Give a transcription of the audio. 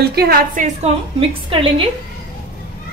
हल्के हाथ से इसको हम मिक्स कर लेंगे।